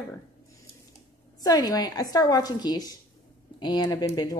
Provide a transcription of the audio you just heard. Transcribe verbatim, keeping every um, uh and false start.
So anyway, I start watching Quiche, and I've been binge